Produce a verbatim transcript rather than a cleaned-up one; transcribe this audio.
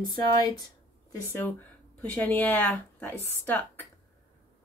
Inside, this will push any air that is stuck.